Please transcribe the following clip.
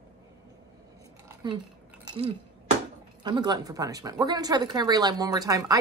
I'm a glutton for punishment. We're gonna try the cranberry lime one more time. I